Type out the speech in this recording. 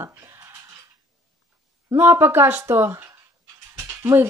Ну а пока что мы